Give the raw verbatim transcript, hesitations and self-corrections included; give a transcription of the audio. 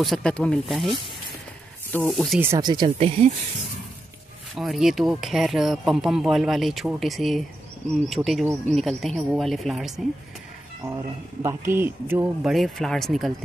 पोषक तत्व मिलता है, तो उसी हिसाब से चलते हैं। और ये तो खैर पम पम बॉल वाले छोटे से छोटे जो निकलते हैं वो वाले फ्लावर्स हैं, और बाकी जो बड़े फ्लावर्स निकलते।